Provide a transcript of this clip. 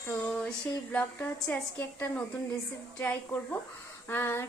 তো সেই ব্লগটা হচ্ছে আজকে একটা নতুন রেসিপি ট্রাই করব।